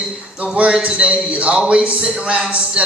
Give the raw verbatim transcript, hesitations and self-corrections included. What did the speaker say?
The word today. He's always sitting around studying.